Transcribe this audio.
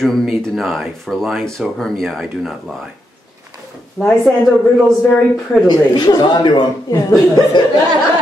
Me deny, for lying so Hermia I do not lie. Lysander riddles very prettily. She's on to him. Yeah.